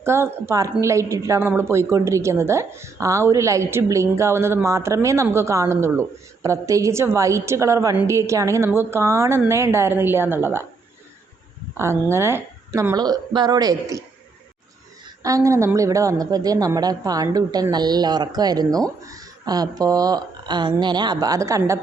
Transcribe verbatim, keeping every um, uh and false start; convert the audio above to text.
Parking light ഇട്ടിട്ടാണ് നമ്മൾ പോയിക്കൊണ്ടിരിക്കുന്നത്. ആ ഒരു ലൈറ്റ് ബ്ലിങ്ക് ആവുന്നത് മാത്രമേ നമുക്ക് കാണുന്നുള്ളൂ. പ്രത്യേകിച്ച് വൈറ്റ് കളർ വണ്ടിയൊക്കെ ആണെങ്കിൽ നമുക്ക് കാണുന്നേ ഉണ്ടായിരുന്നില്ല എന്നുള്ളതാണ്. അങ്ങനെ നമ്മൾ ബറോഡ എത്തി. അങ്ങനെ നമ്മളിവിടെ വന്നപ്പോഴത്തേക്കും നമ്മുടെ പാണ്ടൂട്ടൻ നല്ല ഉറക്കമായിരുന്നു. അപ്പോൾ അങ്ങനെ അത് കണ്ട.